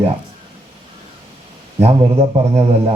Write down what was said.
ഞാൻ വെറുതെ പറഞ്ഞതല്ല.